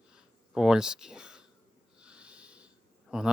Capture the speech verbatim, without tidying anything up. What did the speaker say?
Польських. Вона.